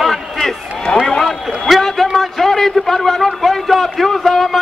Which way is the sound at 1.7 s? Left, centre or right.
Centre.